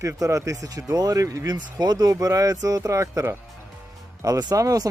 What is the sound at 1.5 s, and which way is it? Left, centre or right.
Speech, right.